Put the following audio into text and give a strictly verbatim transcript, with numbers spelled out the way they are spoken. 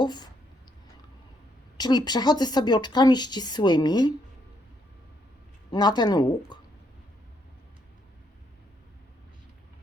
Czyli przechodzę sobie oczkami ścisłymi na ten łuk.